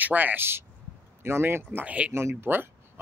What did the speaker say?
Trash. You know what I mean? I'm not hating on you, bruh.